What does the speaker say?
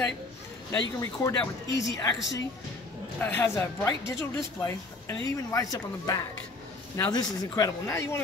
Now you can record that with easy accuracy. It has a bright digital display, and it even lights up on the back. Now this is incredible. Now you want